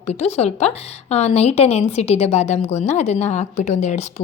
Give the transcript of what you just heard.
ಹಾಕ್ಬಿಟ್ಟು ಸ್ವಲ್ಪ ನೈಟೇ ನೆನೆಸಿಟ್ಟಿದ್ದೆ ಬಾದಾಮ್ ಗೋಂದನ್ನ, ಅದನ್ನು ಹಾಕ್ಬಿಟ್ಟು ಒಂದೆರಡು ಸ್ಪೂನ್.